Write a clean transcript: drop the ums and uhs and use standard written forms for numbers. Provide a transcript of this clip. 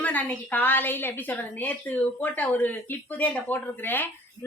நான் இன்னைக்கு காலையில எப்படி சொல்றது, நேத்து போட்ட ஒரு கிளிப்பு தான் இந்த போட்டிருக்கிறேன்.